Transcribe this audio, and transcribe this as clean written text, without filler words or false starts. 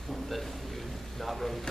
That you not run.